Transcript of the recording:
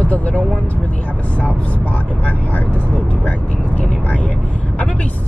But the little ones really have a soft spot in my heart. This little do-rag thing is getting in my hair. I'm gonna be